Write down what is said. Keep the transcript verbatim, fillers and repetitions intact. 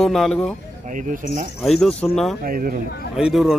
నాలుగు ఐదు సున్నా ఐదు సున్నా ఐదు రెండు. ఐదు రెండు.